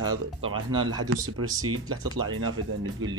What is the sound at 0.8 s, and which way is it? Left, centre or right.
Speech, right.